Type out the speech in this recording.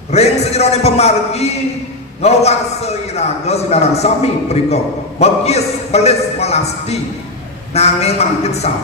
Ring sajeroning pamargi ngwarsa iraga sinareng sami punika makis melis melasti, nanging mangkin sami.